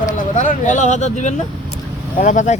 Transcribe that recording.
কলা ভাজা দিবেন না? কলা পাতায়।